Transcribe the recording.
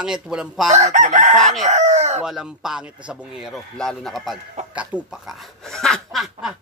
Pangit, walang pangit, walang pangit. Walang pangit na sabongero, lalo na kapag katupa ka.